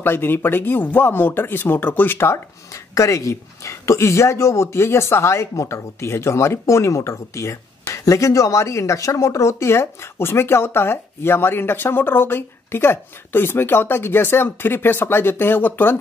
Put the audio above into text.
Supply देनी पड़ेगी, वह मोटर इस मोटर को स्टार्ट करेगी। तो यह जो होती है यह सहायक मोटर होती है, जो हमारी पोनी मोटर होती है। लेकिन जो हमारी इंडक्शन मोटर होती है उसमें क्या होता है, यह हमारी इंडक्शन मोटर हो गई, ठीक है। तो इसमें क्या होता है कि जैसे हम three phase supply देते हैं वो तुरंत